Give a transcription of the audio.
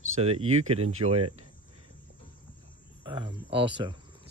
so that you could enjoy it also.